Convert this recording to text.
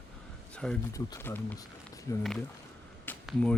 사해 리조트라는 곳을 들렸는데요. 뭐.